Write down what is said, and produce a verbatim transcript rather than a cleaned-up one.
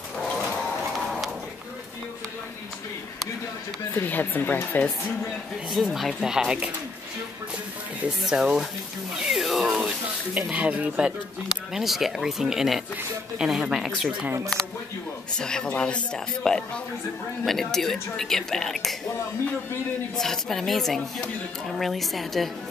So we had some breakfast. This is my bag. It is so huge and heavy, but I managed to get everything in it. And I have my extra tent, so I have a lot of stuff, but I'm gonna do it when I get back. So it's been amazing. I'm really sad to